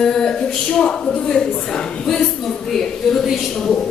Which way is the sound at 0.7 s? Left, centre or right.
Centre.